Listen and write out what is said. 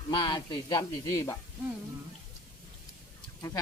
มาตี 3 ตี 4 บ่